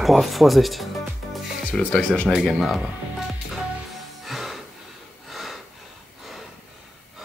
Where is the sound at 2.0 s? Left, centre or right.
Left.